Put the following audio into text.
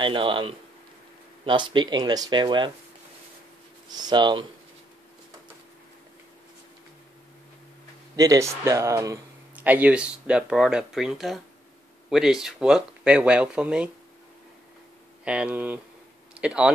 I know I'm not speak English very well. So this is the I use the Brother printer, which is work very well for me, and it.